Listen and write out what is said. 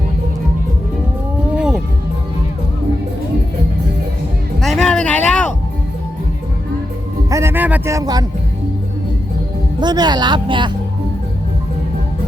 โอ้ นายแม่ไปไหนแล้ว ให้นายแม่มาเจิมก่อน นายแม่รับแม่